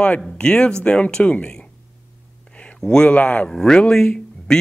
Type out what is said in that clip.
Gives them to me, will I really be